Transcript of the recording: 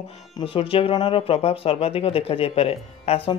ସୂର୍ଯ୍ୟଗ୍ରହଣର ପ୍ରଭାବ ସର୍ବାଧିକ ଦେଖାଯାଇପାରେ। ଆସନ୍ତୁ।